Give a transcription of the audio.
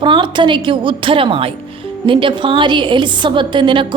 പ്രാർത്ഥനയ്ക്ക് ഉത്തരമായി. നിന്റെ ഭാര്യ എലിസബത്ത് നിനക്ക്